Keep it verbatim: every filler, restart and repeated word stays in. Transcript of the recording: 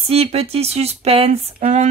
Ici, petit suspense, on